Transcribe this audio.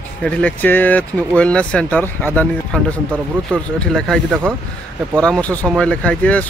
ଏଠି ଲେଖିছে wellness centre Adani foundation ତରଫରୁ। ତ ଏଠି ଲେଖା ହେଇଛି ଦେଖ, ପରାମର୍ଶ ସମୟ ଲେଖା ହେଇଛି।